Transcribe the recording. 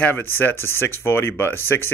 Have it set to 640, but